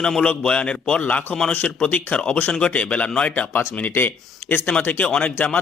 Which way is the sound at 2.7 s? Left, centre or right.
Left.